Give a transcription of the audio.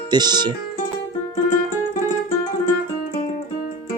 উদ্দেশ্যে।